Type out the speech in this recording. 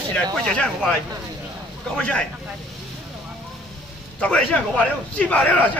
是来，八只啥500来，九尾啥？10尾啥500了，400了啦。